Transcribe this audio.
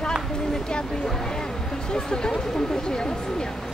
Ardili na kėdų.